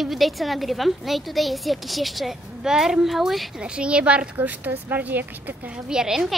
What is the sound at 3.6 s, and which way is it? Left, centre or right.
A woman's voice, centre.